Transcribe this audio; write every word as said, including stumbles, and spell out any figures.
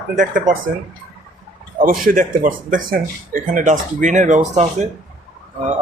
আপনি দেখতে পারছেন, অবশ্যই দেখতে পারছেন। দেখছেন, এখানে ডাস্টবিনের ব্যবস্থা আছে।